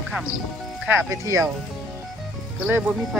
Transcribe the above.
ຄ່ຳ ຂ້າໄປທ່ຽວ ກໍເລີຍບໍ່ມີໃຜ